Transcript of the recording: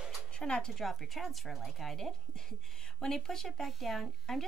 Try not to drop your transfer like I did. When I push it back down, I'm just